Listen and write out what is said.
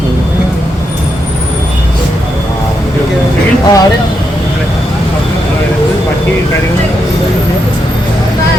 ബാക്കി കാര്യങ്ങൾ.